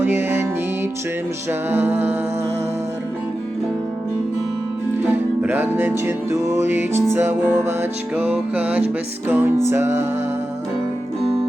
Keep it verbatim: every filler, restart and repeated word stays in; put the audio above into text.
Niczym żar. Pragnę cię tulić, całować, kochać bez końca.